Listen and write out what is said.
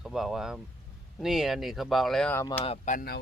เขาบอกว่า นี่อันนี้เขาบอกแล้วเอามาปั้นเอา